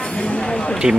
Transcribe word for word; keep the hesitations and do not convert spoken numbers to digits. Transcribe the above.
ทีม